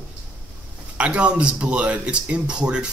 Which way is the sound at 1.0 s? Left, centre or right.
Right.